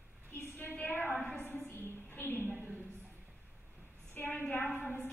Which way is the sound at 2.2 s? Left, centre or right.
Left.